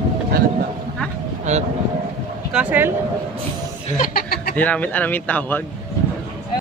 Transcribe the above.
Ano to? Ha? Ano to? Castle? Hindi namin alam yung tawag.